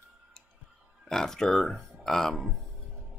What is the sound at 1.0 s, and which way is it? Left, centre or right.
Speech, centre.